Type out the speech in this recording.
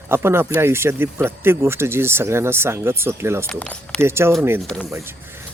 आपण आपल्या आयुष्यातली प्रत्येक गोष्ट जी सगळ्यांना सांगत सुटलेला असतो, त्याच्यावर नियंत्रण पाहिजे.